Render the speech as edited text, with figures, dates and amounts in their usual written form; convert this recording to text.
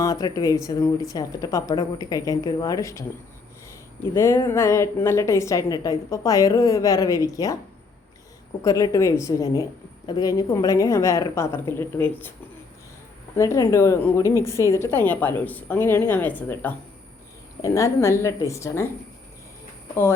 മാത്രം ഇട്ട് വേവിച്ചതും കൂടി ചേർത്തിട്ട് പപ്പടം കൂട്ടി കഴിക്കാൻ എനിക്ക് ഒരുപാട് ഇഷ്ടമാണ്. ഇത് നല്ല ടേസ്റ്റായിട്ടുണ്ട് കേട്ടോ. ഇതിപ്പോൾ പയറ് വേറെ വേവിക്കുക, കുക്കറിലിട്ട് വേവിച്ചു ഞാൻ. അത് കഴിഞ്ഞ് കുമ്പളങ്ങ ഞാൻ വേറൊരു പാത്രത്തിലിട്ട് വേവിച്ചു. എന്നിട്ട് രണ്ടും കൂടി മിക്സ് ചെയ്തിട്ട് തേങ്ങാപ്പാൽ ഒഴിച്ചു. അങ്ങനെയാണ് ഞാൻ വെച്ചത് കേട്ടോ. എന്നാലും നല്ല ടേസ്റ്റാണ്.